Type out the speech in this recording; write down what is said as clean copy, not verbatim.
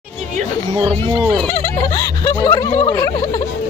Мурмур. Мурмур.